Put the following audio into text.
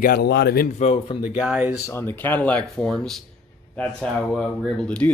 Got a lot of info from the guys on the Cadillac forums. That's how we're able to do